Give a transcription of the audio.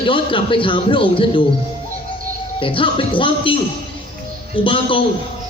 ย้อนกลับไปถามพระองค์ท่านดู แต่ถ้าเป็นความจริง อุบากอง